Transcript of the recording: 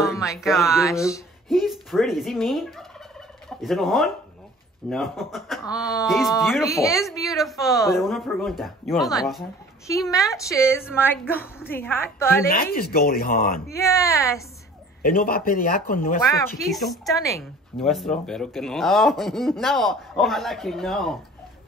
Oh my gosh. He's pretty. Is he mean? Is it enojón? No. No. Oh, He's beautiful. He is beautiful. Pero una pregunta. You want Hold on. He matches my Goldie Hawn buddy. He matches Goldie Hawn. Yes. ¿Él no va a pelear con nuestro chiquito? Wow, he's stunning. Nuestro. Espero que no. Oh, no. Ojalá que no.